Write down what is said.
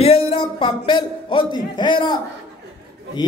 Piedra, papel o tijera.